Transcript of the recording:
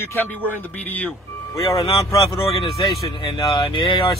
You can't be wearing the BDU. We are a nonprofit organization, and the AR.